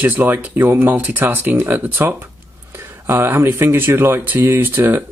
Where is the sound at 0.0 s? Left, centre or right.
Right.